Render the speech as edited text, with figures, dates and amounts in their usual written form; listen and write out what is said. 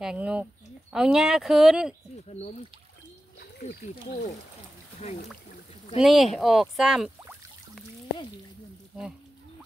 อยากยก เอาหญ้าขึ้น ซื้อขนม ซื้อปีโป้ให้ นี่ออกซ้ำ